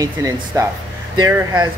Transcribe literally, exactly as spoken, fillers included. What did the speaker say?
Maintenance stuff. There has